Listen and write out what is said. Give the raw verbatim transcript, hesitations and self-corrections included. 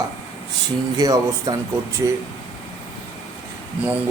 সিংহে অবস্থান করছে। মঙ্গল।